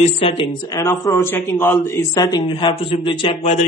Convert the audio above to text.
Settings, and after checking all these settings, you have to simply check whether